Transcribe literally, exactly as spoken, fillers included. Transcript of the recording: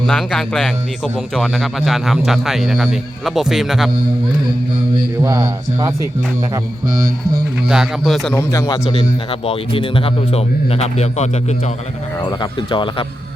หนังกลางแปลงนี่ครบวงจรนะครับ อาจารย์หำจัดให้นะครับนี่ระบบฟิล์มนะครับ ถือว่าคลาสสิกนะครับ จากอำเภอสนมจังหวัดสุรินทร์นะครับ บอกอีกทีหนึงนะครับท่านผู้ชมนะครับเดี๋ยวก็จะขึ้นจอกันแล้วนะครับเอาละครับขึ้นจอแล้วครับ